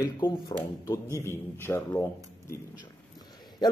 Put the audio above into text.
Confronto di vincerlo. E